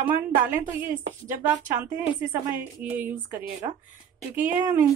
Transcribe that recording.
डालें तो ये जब आप छानते हैं इसी समय ये यूज़ करिएगा, क्योंकि ये हम